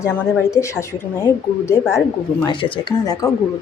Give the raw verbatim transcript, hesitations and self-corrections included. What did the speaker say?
আমাদের বাড়িতে শাশুড়ি মায়ের গুরুদেব আর গুরুমা এসেছে। এখানে দেখো গুরু।